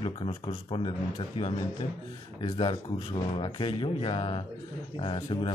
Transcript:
Lo que nos corresponde administrativamente es dar curso a aquello, ya seguramente.